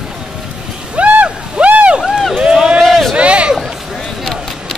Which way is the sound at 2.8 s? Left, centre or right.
Centre.